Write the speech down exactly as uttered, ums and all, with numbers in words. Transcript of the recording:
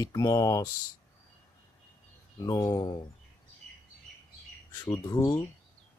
মস? No, শুধু।